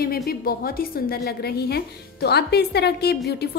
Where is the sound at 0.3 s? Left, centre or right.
Left.